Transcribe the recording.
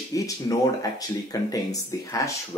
Each node actually contains the hash